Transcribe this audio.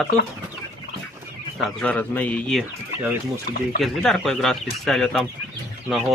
Так, зараз ми її, я візьму собі якесь відерко, якраз підстелю там на.